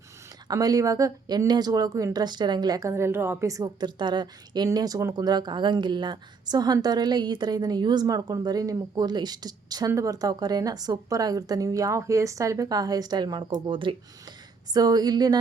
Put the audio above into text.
ಆಮೇಲೆ ಇವಾಗ ಎಣ್ಣೆ ಹಚ್ಕೊಳ್ಳೋಕ್ಕೂ ಇಂಟ್ರೆಸ್ಟ್ ಇರಂಗಿಲ್ಲ, ಯಾಕಂದ್ರೆ ಎಲ್ಲರೂ ಆಫೀಸ್ಗೆ ಹೋಗ್ತಿರ್ತಾರೆ, ಎಣ್ಣೆ ಹಚ್ಕೊಂಡು ಕುಂದ್ರಕ್ಕೆ ಆಗಂಗಿಲ್ಲ. ಸೊ ಅಂಥವರೆಲ್ಲ ಈ ಥರ ಇದನ್ನು ಯೂಸ್ ಮಾಡ್ಕೊಂಡು ಬರ್ರಿ, ನಿಮ್ಮ ಕೂದಲು ಇಷ್ಟು ಚಂದ ಬರ್ತಾವೆ ಕರೇನ, ಸೂಪರಾಗಿರುತ್ತೆ. ನೀವು ಯಾವ ಹೇರ್ ಸ್ಟೈಲ್ ಬೇಕು ಆ ಹೇರ್ ಸ್ಟೈಲ್ ಮಾಡ್ಕೋಬೋದು ರೀ. ಸೊ ಇಲ್ಲಿ ನಾನು.